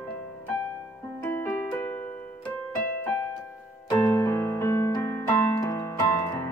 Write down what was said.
(no speech)